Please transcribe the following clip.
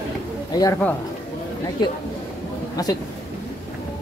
Ayo Arfa, naik yuk. Masuk.